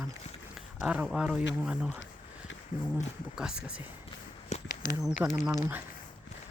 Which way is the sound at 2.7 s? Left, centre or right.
Left.